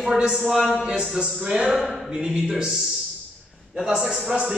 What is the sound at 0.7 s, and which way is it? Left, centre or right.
Speech, right.